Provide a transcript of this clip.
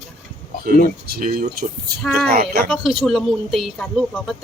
คือเหมือนชี้ยุดฉุด ใช่ กระชากกัน แล้วก็คือชุลมุนตีกันลูกเราก็